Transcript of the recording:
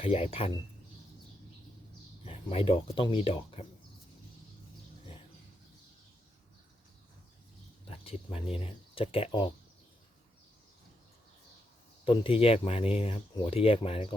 ขยายพันธุ์ ไม้ดอกก็ต้องมีดอกครับ ตัดชิดมานี้นะจะแกะออก ต้นที่แยกมานี้นะครับ หัวที่แยกมาก็